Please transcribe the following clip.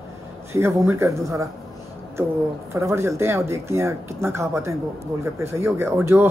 ठीक है, वोमिट कर दूँ सारा। तो फटाफट चलते हैं और देखते हैं कितना खा पाते हैं गोलगप्पे। सही हो गया। और जो।